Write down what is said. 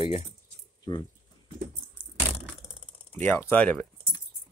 You from the outside of it.